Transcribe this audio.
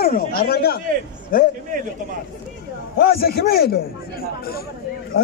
O no? Arrancá. ¿Eh? Gemelo, Tomás. Ah, es el gemelo.